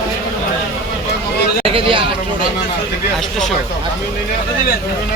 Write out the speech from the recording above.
800।